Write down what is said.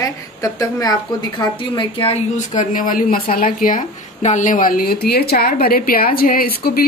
तब तक मैं आपको दिखाती हूँ मैं क्या यूज़ करने वाली हूँ, मसाला क्या डालने वाली हूँ। तो ये 4 बड़े प्याज है, इसको भी।